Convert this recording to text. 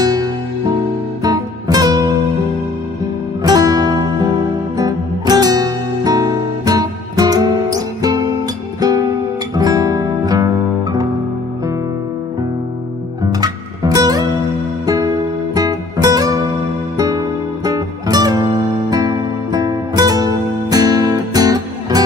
(no speech)